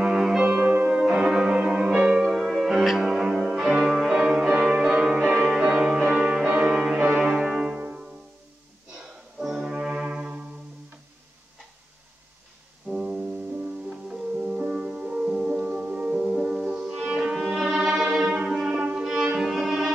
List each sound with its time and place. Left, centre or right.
0.4 s music: right
1.0 s music: centre
7.7 s music: right
8.9 s brass instrument: centre
13.0 s music: centre
14.0 s music: centre
17.2 s music: centre
19.5 s music: centre